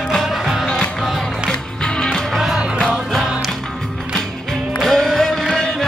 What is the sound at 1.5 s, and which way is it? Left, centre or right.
Music, centre.